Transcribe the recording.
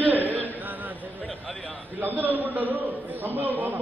వీళ్ళందరూ అనుకుంటారు సంభవం.